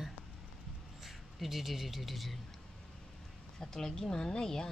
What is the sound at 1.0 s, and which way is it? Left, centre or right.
A man's voice, centre.